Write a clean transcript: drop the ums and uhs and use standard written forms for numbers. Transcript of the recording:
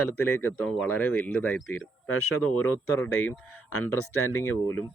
തലത്തിലേക്ക് എത്തുമ്പോൾ വളരെ വലുതായിത്തീരും. പക്ഷെ അത് ഓരോരുത്തരുടെയും അണ്ടർസ്റ്റാൻഡിങ് പോലും.